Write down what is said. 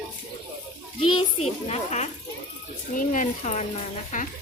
20นะคะ นี่เงินทอนมานะคะ